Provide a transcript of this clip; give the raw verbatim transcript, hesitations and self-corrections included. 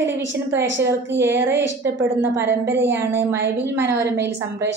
Television പ്രേക്ഷകർക്ക് ഏറെ ഇഷ്ടപ്പെടുന്ന പരമ്പരയാണ് മഴവിൽ മനോരമയിൽ സംപ്രേഷണം.